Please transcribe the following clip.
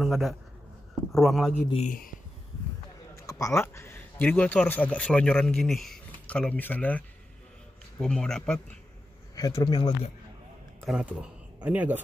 Nggak ada ruang lagi di kepala. Jadi gue tuh harus agak selonjoran gini kalau misalnya gue mau dapat headroom yang lega. Karena tuh ini agak.